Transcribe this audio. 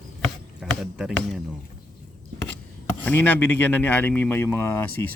Tatadta rin yan, oh. Kanina binigyan na ni Aling Mima yung mga sisiw.